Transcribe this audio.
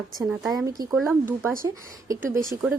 লাগছে না। তাই আমি কি করলাম, দুপাশে একটু বেশি করে।